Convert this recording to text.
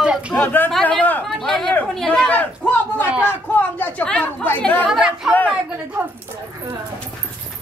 खो बौआ तोरा खो, हम जाइ छियै करू। हमरा फोन आबि गेलै धौ।